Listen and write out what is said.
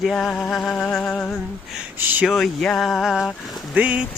Що я дитя.